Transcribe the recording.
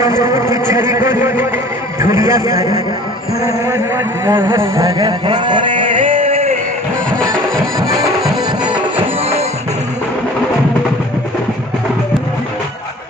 ସଂସ୍କୃତି ଛାଡ଼ି କରି ଢୁଲିଆ ସାଜେ ମୋହ ସାଗେ।